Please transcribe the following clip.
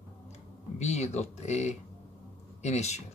B dot A initial.